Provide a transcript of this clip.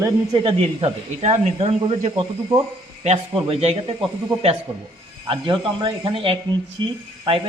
নিচে এটা দিয়ে দিতে হবে। এটা নির্ধারণ করবে যে কতটুকু প্যাচ করবো, এই জায়গাতে কতটুকু প্যাচ করবো। আর যেহেতু আমরা এখানে 1 ইঞ্চি পাইপের।